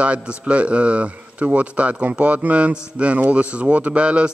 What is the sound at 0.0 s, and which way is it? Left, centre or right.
Speech, right.